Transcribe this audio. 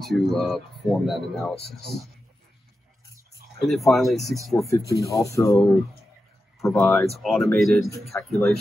To perform that analysis. And then finally, 6415 also provides automated calculation.